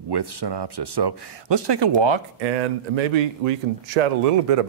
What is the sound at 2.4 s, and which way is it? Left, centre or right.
Speech, right.